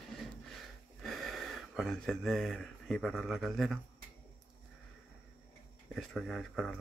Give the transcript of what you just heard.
Para encender y parar la caldera. Esto ya es para